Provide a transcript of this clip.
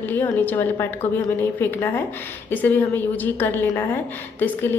लिए और नीचे वाले पार्ट को भी हमें नहीं फेंकना है, इसे भी हमें यूज ही कर लेना है। तो इसके लिए।